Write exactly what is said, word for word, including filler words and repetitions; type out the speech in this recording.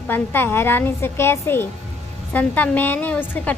बंता हैरानी से, कैसे? संता, मैंने उसके।